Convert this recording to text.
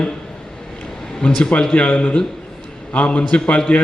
Municipality ആകുന്നത്. ആ മുനിസിപ്പാലിറ്റിയെ.